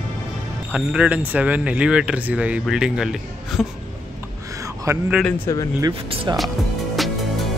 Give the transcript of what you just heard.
107 elevators ಇದೆ ಈ ಬಿಲ್ಡಿಂಗಲ್ಲಿ. 107 ಲಿಫ್ಟ್ಸಾ.